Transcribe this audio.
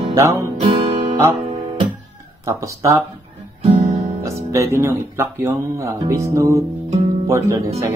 Down, up, tapos tap. Tapos pwede nyo i-pluck yung bass note, fourth, third, and second.